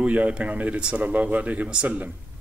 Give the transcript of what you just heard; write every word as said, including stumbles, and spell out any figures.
Gruaja e Pejgamberit sallallahu alejhi ve sellem.